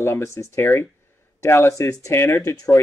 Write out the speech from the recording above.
Columbus is Terry. Dallas is Tanner. Detroit